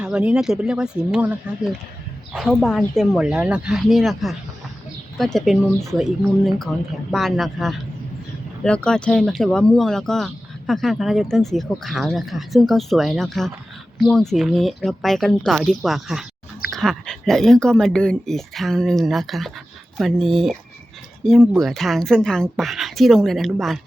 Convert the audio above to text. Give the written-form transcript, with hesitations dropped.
วันนี้น่าจะเป็นเรียกว่าสีม่วงนะคะ คือ เขาบานเต็มหมดแล้วนะคะ นี่แหละค่ะ ก็จะเป็นมุมสวยอีกมุมหนึ่งของแถวบ้านนะคะ แล้วก็ใช่ไหมใช่ว่าม่วงแล้วก็ข้างๆกันน่าจะเป็นต้นสีขาวๆนะคะ ซึ่งก็สวยนะคะ ม่วงสีนี้เราไปกันต่อดีกว่าค่ะ ค่ะ แล้วยังก็มาเดินอีกทางหนึ่งนะคะ วันนี้ ยังเบื่อทางเส้นทางป่าที่โรงเรียนอนุบาล